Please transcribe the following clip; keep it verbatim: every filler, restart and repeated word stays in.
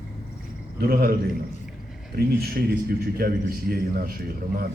Дорога родина, прийміть щирі співчуття від усієї нашої громади.